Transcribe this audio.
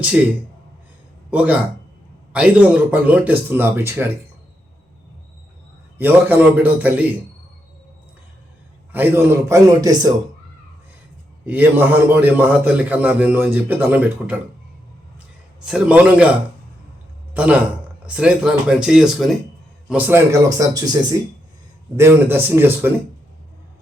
వచ్చి ఒక 500 రూపాయలు నోటు వేస్తుంది ఆ బిచ్చగాడికి. ఎవరికన్నా బిడ్డ తల్లి, 500 రూపాయలు నోటేసావు, ఏ మహానుభావుడు ఏ మహాతల్లి కన్నారు నిన్ను అని చెప్పి దండం పెట్టుకుంటాడు. సరే, మౌనంగా తన స్నేహితురాల పైన చేసుకొని ముసలాయన కల్లా ఒకసారి చూసేసి దేవుణ్ణి దర్శనం చేసుకొని.